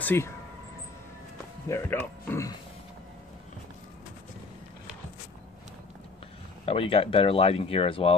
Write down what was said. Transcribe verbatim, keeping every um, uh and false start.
See? There we go. That way you got better lighting here as well.